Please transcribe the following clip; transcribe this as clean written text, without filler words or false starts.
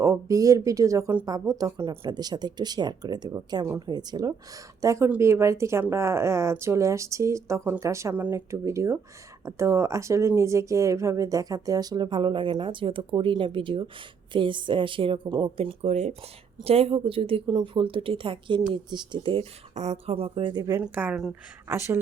বিয়ের ভিডিও যখন পাবো তখন আপনাদের সাথে একটু শেয়ার করে দেবো কেমন হয়েছিল। তো এখন বিয়ে বাড়ি থেকে আমরা চলে আসছি, তখনকার সামান্য একটু ভিডিও। তো আসলে নিজেকে এভাবে দেখাতে আসলে ভালো লাগে না, যেহেতু করি না ভিডিও ফেস সেরকম ওপেন করে। যাই হোক, যদি কোনো ভুল ত্রুটি থাকে নিজ দৃষ্টিতে ক্ষমা করে দেবেন, কারণ আসলে।